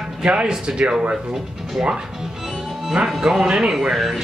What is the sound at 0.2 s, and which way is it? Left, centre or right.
Speech, right.